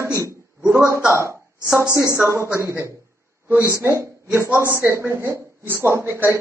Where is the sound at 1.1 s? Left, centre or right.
Right.